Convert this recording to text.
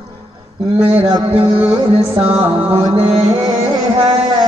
मेरा पीर सामने है।